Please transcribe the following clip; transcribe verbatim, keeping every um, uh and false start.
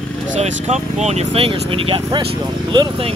So it's comfortable on your fingers when you got pressure on it. The little thing.